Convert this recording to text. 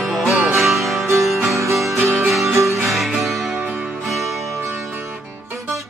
Me.